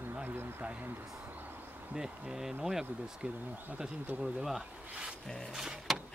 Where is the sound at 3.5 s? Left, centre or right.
Right.